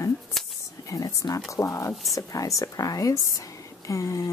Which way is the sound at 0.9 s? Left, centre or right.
Left.